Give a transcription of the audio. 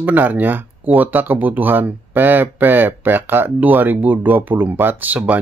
Sebenarnya kuota kebutuhan PPPK 2024 sebanyak